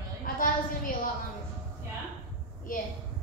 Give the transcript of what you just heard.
I thought it was going to be a lot longer. Yeah? Yeah.